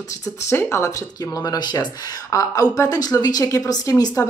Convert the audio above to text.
33, ale předtím lomeno 6. A úplně ten človíček je prostě místo, aby